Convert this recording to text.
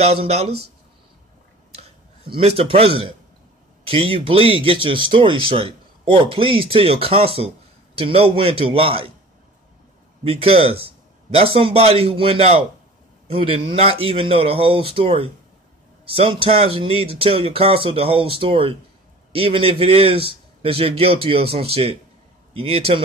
$1,000? Mr. President, can you please get your story straight? Or please tell your counsel to know when to lie. Because that's somebody who went out who did not even know the whole story. Sometimes you need to tell your counsel the whole story, even if it is that you're guilty of some shit. You need to tell them.